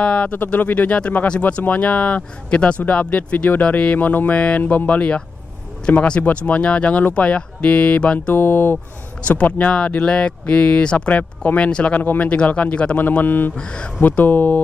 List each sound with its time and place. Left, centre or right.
0.0 s speech: left
0.3 s speech: left
1.4 s speech: left
8.4 s speech: left
9.2 s speech: left
12.0 s speech: left
12.3 s speech: left
12.9 s speech: left
13.6 s speech: centre
14.2 s speech: left